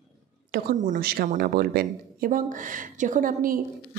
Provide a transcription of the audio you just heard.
তখন মনস্কামনা বলবেন। এবং যখন আপনি